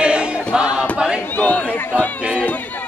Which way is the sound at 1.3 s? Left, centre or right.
Left.